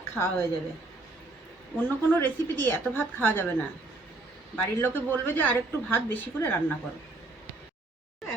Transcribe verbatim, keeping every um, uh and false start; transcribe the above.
খাওয়া হয়ে যাবে। অন্য কোনো রেসিপি দিয়ে এত ভাত খাওয়া যাবে না, বাড়ির লোকে বলবে যে আরেকটু ভাত বেশি করে রান্না করো।